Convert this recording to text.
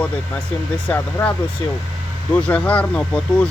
На 70 градусів. Дуже гарно, потужно.